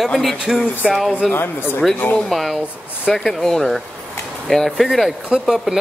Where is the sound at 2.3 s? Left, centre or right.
Centre.